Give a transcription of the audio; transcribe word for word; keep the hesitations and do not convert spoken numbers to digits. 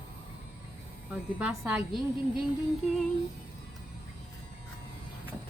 O, diba? Saging, ging, ging, ging, ging.